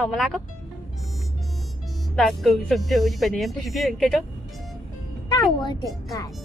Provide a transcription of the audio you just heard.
我们拉钩。拉钩上吊100年不许变，盖章。那我得盖。